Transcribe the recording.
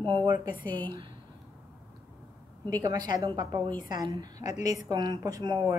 Mower kasi hindi ka masyadong papawisan. At least kung push mower.